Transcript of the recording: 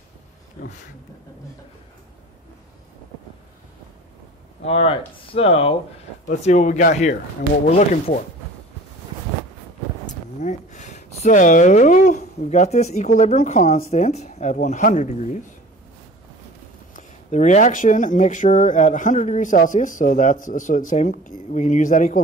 All right, so let's see what we got here and what we're looking for. All right, so we've got this equilibrium constant at 100 degrees. The reaction mixture at 100 degrees Celsius, so that's so same, we can use that equilibrium.